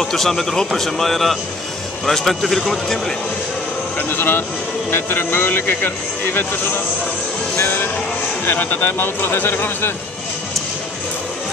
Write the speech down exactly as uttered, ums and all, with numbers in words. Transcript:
Flottur samheldinn hópur sem að er að bara er spenntur fyrir komandi tímabili. Hvernig svona meturðu möguleika ykkar í vetur svona miðað við, er hægt að dæma út frá þessari frammistöðu?